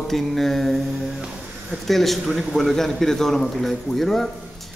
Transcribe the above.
Την εκτέλεση του Νίκου Μπελογιάννη πήρε το όνομα του Λαϊκού Ήρωα.